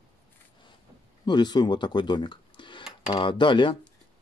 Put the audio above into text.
Ну, рисуем вот такой домик. Далее.